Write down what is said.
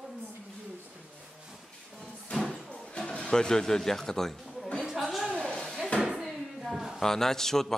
Боль боль боль, яах гээд байгаа юм? Аа, наач шууд.